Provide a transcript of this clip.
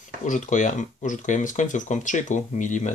Użytkujemy z końcówką 3,5 mm.